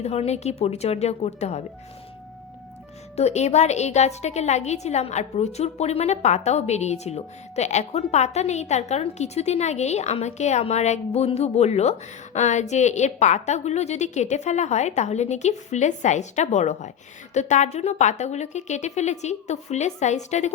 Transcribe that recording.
ধরনের কি পরিচর্যা করতে হবে। তো এবার এই গাছটাকে লাগিয়েছিলাম আর প্রচুর পরিমাণে পাতাও বেরিয়েছিল। তো এখন পাতা নেই, তার কারণ কিছুদিন আগেই আমাকে আমার এক বন্ধু বলল যে এর পাতাগুলো যদি কেটে ফেলা হয় তাহলে নাকি ফুলের সাইজটা বড় হয়। তো তার জন্য পাতাগুলোকে কেটে ফেলেছি। তো ফুলের সাইজটা দেখুন।